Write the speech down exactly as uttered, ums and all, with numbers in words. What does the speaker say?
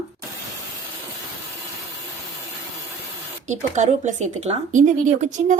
இப்போ கருவேப்பிலை சேர்த்துக்கலாம். இந்த வீடியோக்கு சின்னதாக.